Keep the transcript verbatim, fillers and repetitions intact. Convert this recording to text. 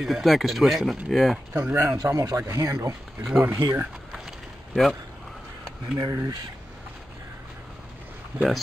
The neck is twisting it. Yeah. Comes around, it's almost like a handle. There's Cool. one here. Yep. And there's Yes.